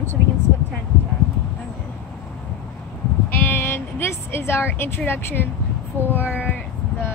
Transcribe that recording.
So we can split 10 and 10. Okay. And this is our introduction for the